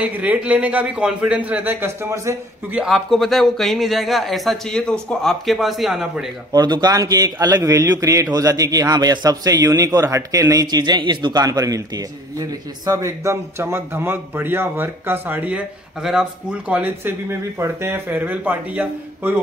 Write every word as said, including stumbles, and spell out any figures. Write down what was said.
एक रेट लेने का भी कॉन्फिडेंस रहता है कस्टमर से, क्योंकि आपको पता है वो कहीं नहीं जाएगा, ऐसा चाहिए तो उसको आपके पास ही आना पड़ेगा। और दुकान की एक अलग वैल्यू क्रिएट हो जाती है कि हाँ भैया सबसे यूनिक और हटके नई चीजें इस दुकान पर मिलती है। जी, ये देखिए सब एकदम चमक धमक बढ़िया वर्क का साड़ी है। अगर आप स्कूल कॉलेज से भी में भी पढ़ते हैं, फेयरवेल पार्टी या कोई।